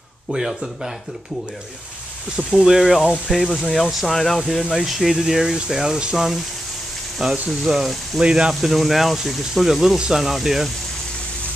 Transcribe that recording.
Way out to the back to the pool area. This is the pool area, all pavers on the outside out here, nice shaded area, stay out of the sun. This is late afternoon now, so you can still get a little sun out here.